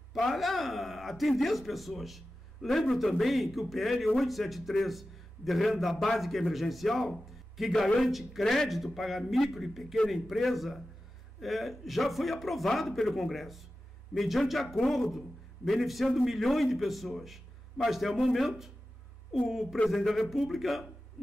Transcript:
Para atender as pessoas. Lembro também que o PL 873 de Renda Básica Emergencial, que garante crédito para a micro e pequena empresa, já foi aprovado pelo Congresso, mediante acordo, beneficiando milhões de pessoas. Mas até o momento, o presidente da República